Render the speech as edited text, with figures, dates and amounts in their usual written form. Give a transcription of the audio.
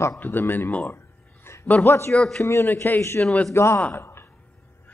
Talk to them anymore. But what's your communication with God?